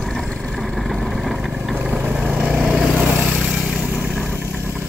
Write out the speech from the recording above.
(no speech)